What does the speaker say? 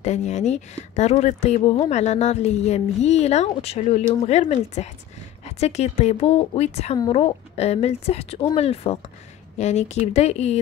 يعني ضروري تطيبوهم على نار اللي هي مهيله وتشعلوا لهم غير من التحت حتى كيطيبوا ويتحمروا من التحت ومن الفوق، يعني كيبدا.